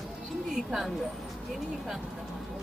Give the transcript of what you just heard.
Şimdi yıkandı. Yeni yıkandı daha.